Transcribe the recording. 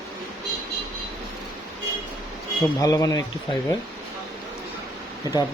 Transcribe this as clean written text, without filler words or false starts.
খুব ভালো মানের একটি ফাইবার। এটা।